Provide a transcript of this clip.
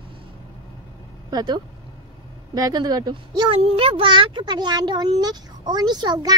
പാത്തു bag എന്ത് കാട്ടും? ഈ ഒന്ന് വാക്ക് പറയാണ്ട് ഒന്ന്.